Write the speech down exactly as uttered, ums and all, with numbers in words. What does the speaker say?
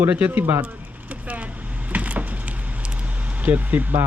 ละเจ็ดสิบบาท สิบแปด เจ็ดสิบบาท.